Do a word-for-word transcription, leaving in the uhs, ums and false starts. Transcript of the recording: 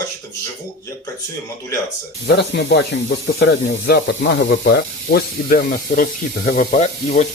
Бачите вживу, як працює модуляція. Зараз ми бачимо безпосередньо запит на Г В П. Ось іде в нас розхід Г В П, і ось.